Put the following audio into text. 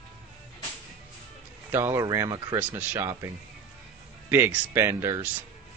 Dollorama Christmas shopping. Big spenders.